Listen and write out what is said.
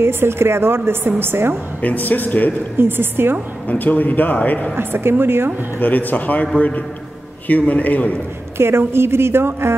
Es el creador de este museo, insisted insistió until he died hasta que murió that it's a hybrid human alien. Que era un híbrido.